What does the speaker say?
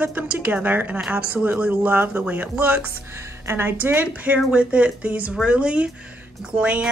Put them together, and I absolutely love the way it looks. And I did pair with it these really glam.